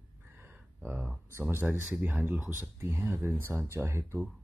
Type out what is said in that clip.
समझदारी से भी हैंडल हो सकती हैं अगर इंसान चाहे तो।